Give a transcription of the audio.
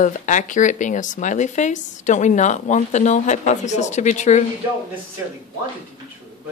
Accurate being a smiley face? Don't we not want the null hypothesis to be true? You don't necessarily want it to be true, but